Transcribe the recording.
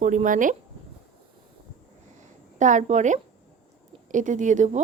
পরিমাণে। তারপরে এতে দিয়ে দেবো।